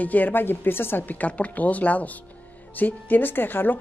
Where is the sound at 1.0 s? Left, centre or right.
Left.